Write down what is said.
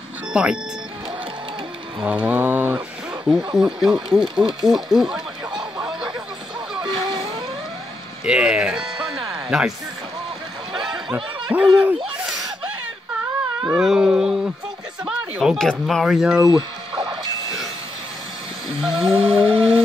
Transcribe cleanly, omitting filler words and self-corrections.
Fight! Come on. Ooh, ooh, ooh, ooh, ooh, ooh, ooh. Yeah. Nice. Oh. Focus, Mario.